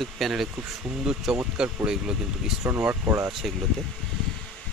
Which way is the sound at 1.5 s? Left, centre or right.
Centre.